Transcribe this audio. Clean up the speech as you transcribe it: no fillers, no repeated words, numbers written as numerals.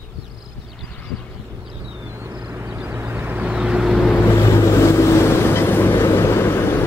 (no speech)